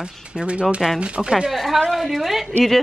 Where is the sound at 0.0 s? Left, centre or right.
Right.